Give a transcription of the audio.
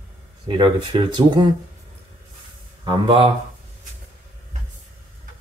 Wieder gefühlt suchen. Haben wir.